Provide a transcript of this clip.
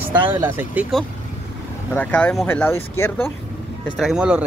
Estado del aceitico. Por acá vemos el lado izquierdo. Extrajimos los